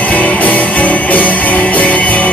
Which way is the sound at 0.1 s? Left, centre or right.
Left.